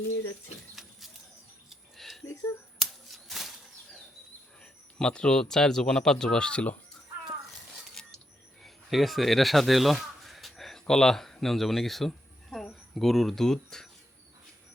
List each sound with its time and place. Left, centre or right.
0.8 s printer: centre
1.7 s a sound: centre
2.2 s speech: left
2.7 s scissors: centre
4.6 s speech: centre
8.0 s a sound: centre
8.6 s speech: centre